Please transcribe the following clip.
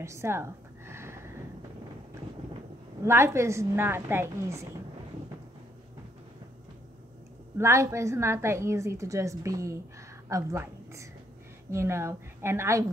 Yourself. Life is not that easy. Life is not that easy to just be of light, you know. And I've